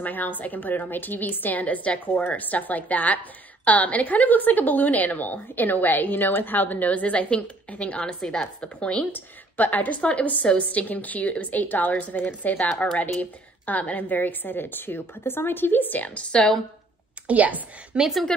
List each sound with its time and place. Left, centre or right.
0.0 s a woman's voice: left
8.0 s a woman's voice: centre
8.7 s a woman's voice: left
16.3 s speech: left
17.3 s speech: right